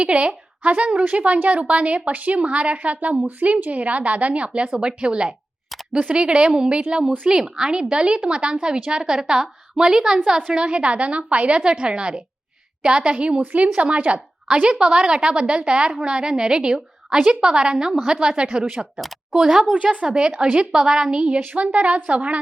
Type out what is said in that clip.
इकडे हसन मुश्रीफांच्या रूपाने पश्चिम महाराष्ट्रातला मुस्लिम चेहरा दादांनी आपल्यासोबत ठेवलाय. दुसरीकडे मुंबईतला मुस्लिम आणि दलित मतांचा विचार करता मलिकांचं असणं हे दादांना फायद्याचं ठरणार आहे. त्यातही मुस्लिम समाजात अजित पवार गटाबद्दल तयार होणारं नॅरेटिव्ह अजित पवारांना महत्वाचं ठरू शकतं. कोल्हापूरच्या सभेत अजित पवारांनी यशवंतराव चव्हाण.